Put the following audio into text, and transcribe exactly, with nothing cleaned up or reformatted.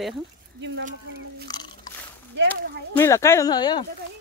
Mira, cae donde había.